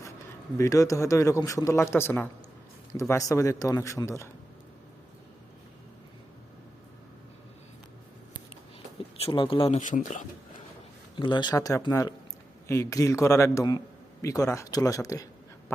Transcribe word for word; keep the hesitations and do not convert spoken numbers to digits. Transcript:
ভিডিওতে হয়তো এরকম সুন্দর লাগতেছে না, কিন্তু বাস্তবে দেখতে অনেক সুন্দর। চুলাগুলো অনেক সুন্দর। এগুলোর সাথে আপনার এই গ্রিল করার একদম ই করা চুলার সাথে।